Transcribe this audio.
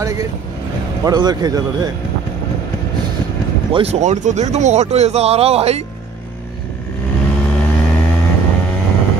और उधर खींचा थोड़े भाई, साउंड तो देख तुम, ऑटो ऐसा आ रहा भाई।